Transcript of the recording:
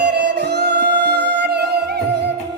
ধারে।